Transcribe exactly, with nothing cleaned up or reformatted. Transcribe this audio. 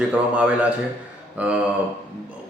કરવામાં આવેલા છે. અ,